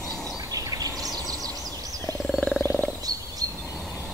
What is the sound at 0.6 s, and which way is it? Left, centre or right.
Bird, right.